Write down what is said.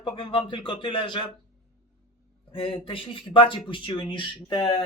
Powiem wam tylko tyle, że te śliwki bardziej puściły niż te.